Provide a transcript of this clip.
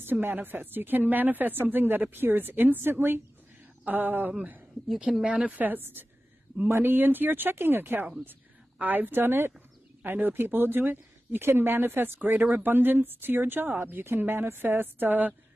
To manifest. You can manifest something that appears instantly. You can manifest money into your checking account. I've done it. I know people who do it. You can manifest greater abundance to your job. You can manifest